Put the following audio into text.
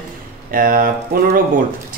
15 volt.